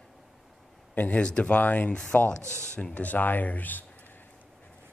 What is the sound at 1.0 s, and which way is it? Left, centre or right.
Speech, left.